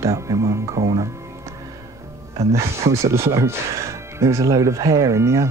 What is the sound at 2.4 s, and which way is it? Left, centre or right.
Speech, right.